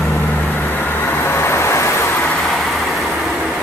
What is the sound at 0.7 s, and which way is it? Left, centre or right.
Music, left.